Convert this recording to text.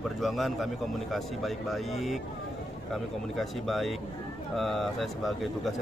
Perjuangan kami komunikasi baik-baik, kami komunikasi baik. Saya sebagai tugasnya.